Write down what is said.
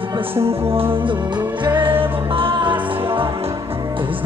De vez en cuando lo llevo a pasear. Es